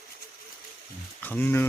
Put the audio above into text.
강릉.